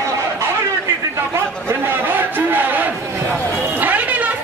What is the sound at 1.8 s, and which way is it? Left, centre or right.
Chatter, right.